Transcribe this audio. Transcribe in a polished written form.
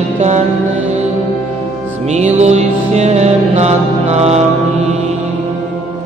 Śmiertelny, zmiłuj się nad nami.